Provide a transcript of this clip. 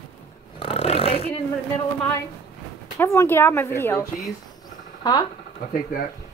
I'm putting bacon in the middle of mine. Everyone get out of my video. Grilled cheese? Huh? I'll take that.